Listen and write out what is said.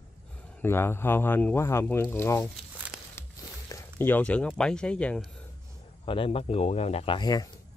Gợ hô hên quá hôm còn ngon. Nó vô sưởng ốc bấy sấy chăng. Rồi để em bắt rùa ra đặt lại ha.